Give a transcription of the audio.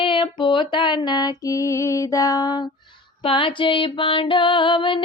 પોતાના કીધા. પાંચેય પાંડવને.